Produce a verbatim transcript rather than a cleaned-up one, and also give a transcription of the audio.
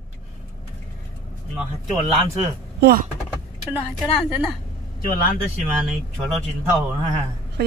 Nó cho lan sư. Wow, nó cho lan thế nào? Cho lan tới xí mà này cho nó chín thầu ha.